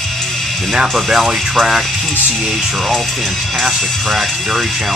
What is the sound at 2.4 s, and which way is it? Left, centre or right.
Speech, centre.